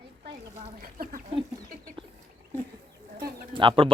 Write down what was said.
అప్పుడు.